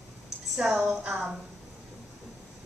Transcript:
So.